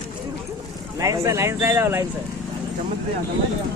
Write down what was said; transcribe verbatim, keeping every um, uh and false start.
Line से line से जाओ, लाइन से।